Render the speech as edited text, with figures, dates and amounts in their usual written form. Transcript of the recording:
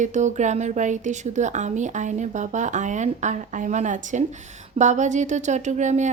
তো গ্রামের বাড়িতে শুধু আমি, আয়নের বাবা, আয়ান আর আয়মান আছেন। বাবা যেহেতু চট্টগ্রামে।